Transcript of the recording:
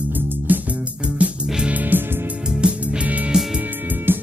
(no speech)